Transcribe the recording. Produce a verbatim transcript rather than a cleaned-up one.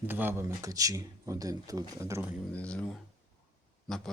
Два вимикачі, один тут, а другий внизу. На.